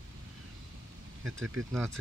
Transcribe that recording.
Это 15.